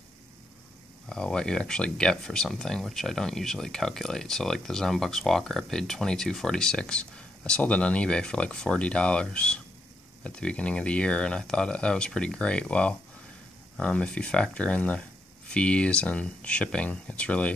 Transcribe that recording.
what you actually get for something, which I don't usually calculate. So like the Zombucks Walker, I paid $22.46. I sold it on eBay for like $40 at the beginning of the year, and I thought that was pretty great. Well, if you factor in the fees and shipping, it's really